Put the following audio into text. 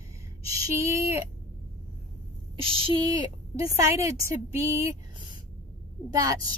She decided to be that